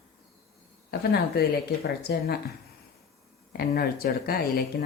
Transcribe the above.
അപ്പം നമുക്കിതിലേക്ക് കുറച്ച് എണ്ണ ഒഴിച്ചു കൊടുക്കാം. അതിലേക്ക്.